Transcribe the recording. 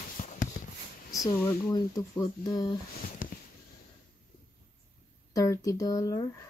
So we're going to put the $30.